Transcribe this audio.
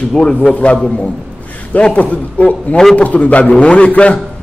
Investidores do outro lado do mundo. Então, é uma oportunidade única.